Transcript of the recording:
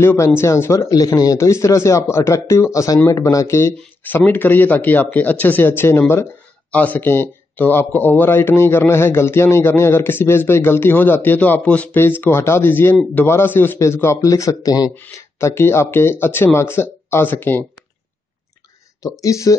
Blue pen से answer लिखने हैं। तो इस तरह से आप अट्रैक्टिव असाइनमेंट बना के सबमिट करिए ताकि आपके अच्छे से अच्छे नंबर आ सकें। तो आपको ओवरराइट नहीं करना है, गलतियां नहीं करनी। अगर किसी पेज पे गलती हो जाती है तो आप उस पेज को हटा दीजिए, दोबारा से उस पेज को आप लिख सकते हैं ताकि आपके अच्छे मार्क्स आ सकें। तो इस